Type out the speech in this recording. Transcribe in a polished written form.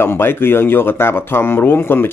18គឺយើងយកកត្តាបឋមរួមគុណ។